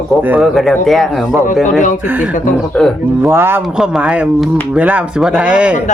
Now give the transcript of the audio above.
กบ เออ ก็แล้วแต่ เออ เว้า ตัวเรื่องสิติก็ต้อง เออ ว่าความหมายเวลามันสิบ่ได้